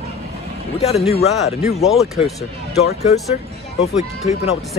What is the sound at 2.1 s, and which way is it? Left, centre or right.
Speech, centre.